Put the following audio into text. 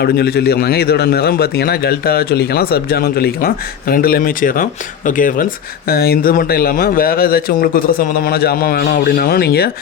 அப்படின்னு சொல்லியிருந்தாங்க. இதோட நிறம் பார்த்தீங்கன்னா கல்ட்டா சொல்லிக்கலாம், சப்ஜானும் சொல்லிக்கலாம், ரெண்டுலேயுமே சேரும். ஓகே ஃப்ரெண்ட்ஸ், இது மட்டும் இல்லாமல் வேறு ஏதாச்சும் உங்களுக்கு குதிரை சம்மந்தமான ஜாமான் வேணும் அப்படின்னாலும் நீங்கள்